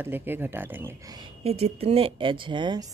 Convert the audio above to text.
लेके घटा देंगे। ये जितने एज हैं।